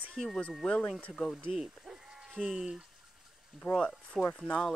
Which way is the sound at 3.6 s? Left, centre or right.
Centre.